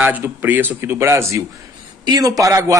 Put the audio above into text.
Do preço aqui do Brasil. E no Paraguai,